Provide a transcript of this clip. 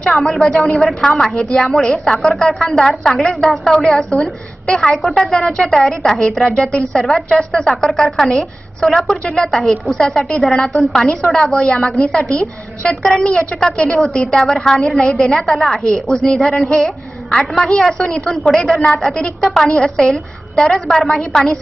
अंमलबजावणीवर ठाम आहेत. यामुळे साखर कारखानदार चांगलेच धास्तावले असून ते हायकोर्टात जाण्याच्या तयारीत आहेत. राज्यातील सर्वात जास्त साखर कारखाने सोलापूर जिल्ह्यात आहेत. ऊसासाठी धरणातून पाणी सोडावं या मागणीसाठी शेतकऱ्यांनी याचिका केली होती, त्यावर हा निर्णय देण्यात आला आहे. उजनी धरण हे आठमाही असून इथून पुढे धरणात अतिरिक्त पाणी असेल तरच बारमाही पाणी.